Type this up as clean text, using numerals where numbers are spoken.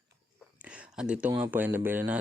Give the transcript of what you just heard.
At ito nga po ay nabili natin.